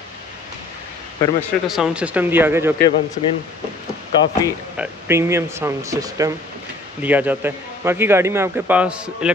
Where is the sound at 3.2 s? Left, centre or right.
Left.